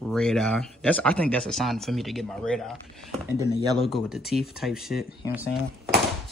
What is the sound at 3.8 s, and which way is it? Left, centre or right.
Speech, centre.